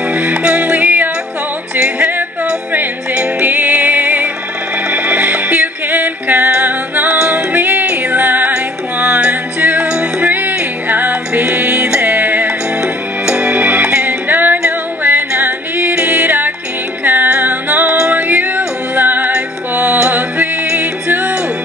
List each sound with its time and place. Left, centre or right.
0.1 s music: right
3.4 s music: right
7.2 s music: centre
7.5 s music: right